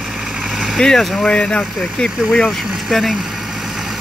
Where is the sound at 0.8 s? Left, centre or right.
Centre.